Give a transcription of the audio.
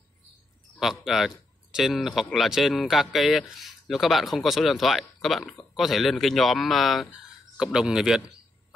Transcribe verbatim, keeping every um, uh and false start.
Hoặc uh, trên hoặc là trên các cái, nếu các bạn không có số điện thoại, các bạn có thể lên cái nhóm uh, cộng đồng người Việt.